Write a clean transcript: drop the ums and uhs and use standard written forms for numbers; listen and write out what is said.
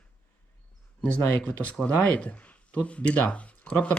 Не знаю, як ви то складаєте. Тут біда. Коробка.